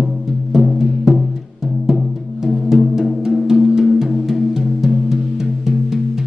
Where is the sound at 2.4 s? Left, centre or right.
Centre.